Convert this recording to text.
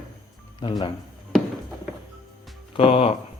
ด้านหลัง ก็